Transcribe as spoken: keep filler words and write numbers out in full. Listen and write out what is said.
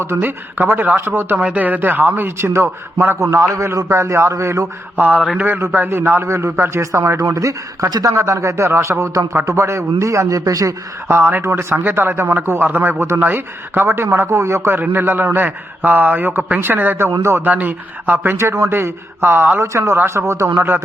అవుతుంది. కాబట్టి రాష్ట్ర ప్రభుత్వం అయితే ఏదైతే హామీ ఇచ్చిందో మనకు నాలుగు వేల రూపాయలు ఆరు వేలు, రెండు వేల రూపాయలు నాలుగు వేల రూపాయలు చేస్తామనేటువంటిది ఖచ్చితంగా దానికైతే రాష్ట్ర ప్రభుత్వం కట్టుబడే ఉంది అని చెప్పేసి అనేటువంటి సంకేతాలు అయితే మనకు అర్థమైపోతున్నాయి. కాబట్టి మనకు ఈ యొక్క రెండు నెలల్లోనే ఈ యొక్క పెన్షన్ ఏదైతే ఉందో దాన్ని పెంచేటువంటి ఆలోచనలో రాష్ట్ర ప్రభుత్వం ఉన్నట్టుగా.